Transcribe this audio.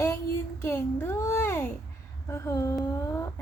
องยืนเก่งด้วย โอ้โห